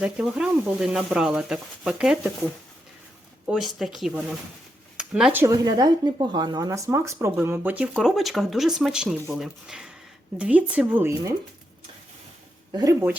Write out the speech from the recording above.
За кілограм були, набрала так в пакетику. Ось такі вони. Наче виглядають непогано, а на смак спробуємо, бо ті в коробочках дуже смачні були. Дві цибулини, грибочки.